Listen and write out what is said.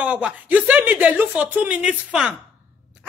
You say me dey look for 2 minutes fan.